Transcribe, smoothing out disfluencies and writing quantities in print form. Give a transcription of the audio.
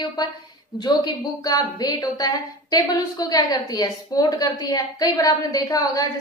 ऊपर, जो कि बुक का वेट होता है। टेबल उसको क्या करती है, सपोर्ट करती है। कई बार आपने देखा होगा।